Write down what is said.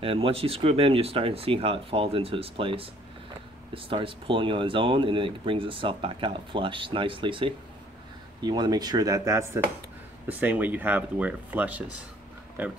And once you screw it in, you're starting to see how it falls into its place. It starts pulling on its own, and then it brings itself back out flush nicely, see? You want to make sure that that's the same way you have it, where it flushes.